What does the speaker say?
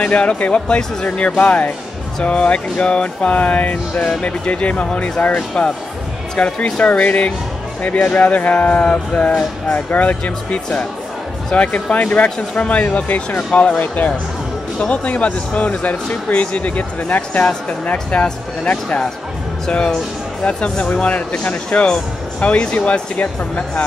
Find out, okay, what places are nearby, so I can go and find maybe JJ Mahoney's Irish Pub. It's got a 3-star rating. Maybe I'd rather have the Garlic Jim's Pizza. So I can find directions from my location or call it right there. The whole thing about this phone is that it's super easy to get to the next task, to the next task, to the next task. So that's something that we wanted to kind of show how easy it was to get from